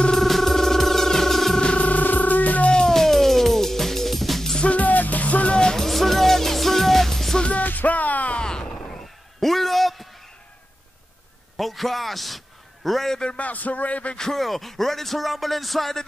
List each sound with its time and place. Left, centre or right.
0.1 s music: centre
1.8 s music: left
2.9 s music: centre
4.6 s music: left
5.8 s music: centre
7.6 s music: left
8.4 s a sound: left
9.0 s a sound: centre
11.5 s a sound: centre
13.4 s music: left
14.3 s music: centre